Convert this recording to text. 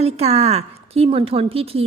ฬิกาที่มณฑลพิธี